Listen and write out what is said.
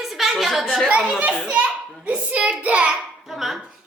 Ben yaladım. Çocuk bir şey anlatıyor. Isırdı. Tamam.